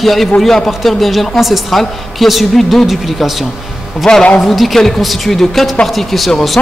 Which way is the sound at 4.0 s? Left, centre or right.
Centre.